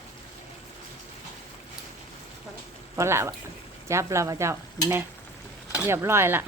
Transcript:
ปอละวะ จับแล้ววะเจ้า แน่ เรียบร้อยละ